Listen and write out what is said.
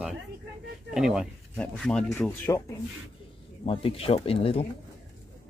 So anyway, that was my little shop, my big shop in Lidl.